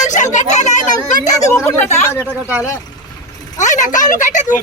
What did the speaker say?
లక్షలు కట్టాలి. ఆయన కట్టేది ఊరుకుంటాడా? ఆయన కౌలు కట్టేది.